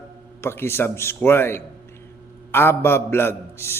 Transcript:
Paki-subscribe. Aba Vlogs.